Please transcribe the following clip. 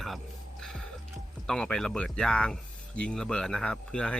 ครับ ต้องเอาไประเบิดยางยิงระเบิดนะครับ เพื่อให้